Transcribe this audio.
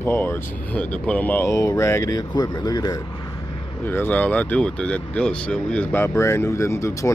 Parts to put on my old raggedy equipment. Look at that. Yeah, that's all I do with that dealership. We just buy brand new the